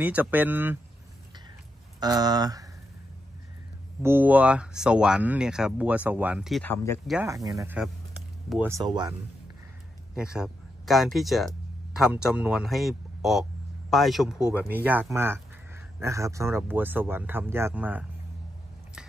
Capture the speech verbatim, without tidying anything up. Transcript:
นี้จะเป็น บัวสวรรค์เนี่ยครับบัวสวรรค์ที่ทำยากๆเนี่ยนะครับ บัวสวรรค์ เนี่ยครับการที่จะทำจำนวนให้ออกป้ายชมพูแบบนี้ยากมาก นะครับสำหรับบัวสวรรค์ทำยากมาก